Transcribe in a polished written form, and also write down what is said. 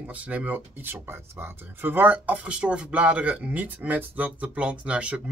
Want ze nemen wel iets op uit het water. Verwar afgestorven bladeren niet met dat de plant naar